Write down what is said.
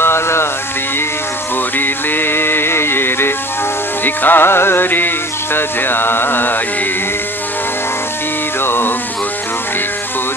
মালা দিয়ে বরিলে রে ভিখারি সাজায়ে, কি রঙ্গ তুমি।